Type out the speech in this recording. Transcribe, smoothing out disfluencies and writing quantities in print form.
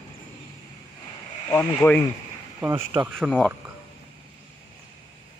Ongoing construction work.